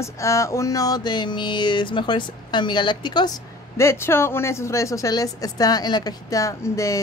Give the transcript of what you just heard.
A uno de mis mejores amigalácticos. De hecho, una de sus redes sociales está en la cajita de